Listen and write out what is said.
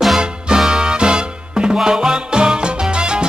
Mi guaguancó.